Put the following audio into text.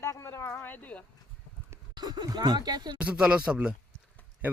टाकणार मामा, माहिती का मामा कॅप्शन? व्हॉट्सअप चालू असतं आपलं. हे.